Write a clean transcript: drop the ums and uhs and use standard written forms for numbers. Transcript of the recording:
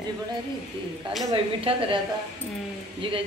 जी बना रही थी। काले भाई मीठा धरया था। जी।